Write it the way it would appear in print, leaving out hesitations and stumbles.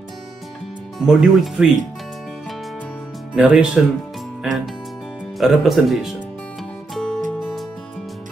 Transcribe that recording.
Module 3, Narration and Representation.